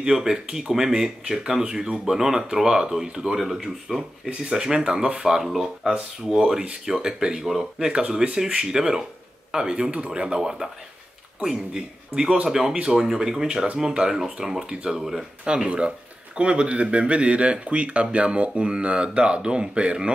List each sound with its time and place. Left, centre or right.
0.0 s speech: centre
15.4 s speech: centre